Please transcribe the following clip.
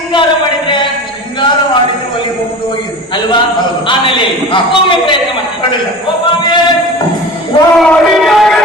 ಶೃಂಗಾರ ಮಾಡಿದ್ರೆ? ಶೃಂಗಾರ ಮಾಡಿದ್ರೆ ಒಲಿ ಹೋಗುದು ಹೋಗಿ. ಅಲ್ವಾ? ಹೌದು. ಆಮೇಲೆ ಒಮ್ಮೆ ಪ್ರಯತ್ನ ಮಾಡ್ತೀನಿ. ಅಡ್ಡಿಲ್ಲ. ಓ ಸ್ವಾಮಿ. ವಾಡಿಯಾಗ.